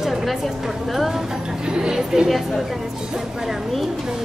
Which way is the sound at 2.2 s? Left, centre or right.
Centre.